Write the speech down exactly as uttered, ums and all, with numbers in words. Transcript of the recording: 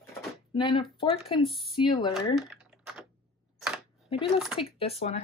And then for concealer, maybe let's take this one. I